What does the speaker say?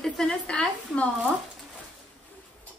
It's in a size small.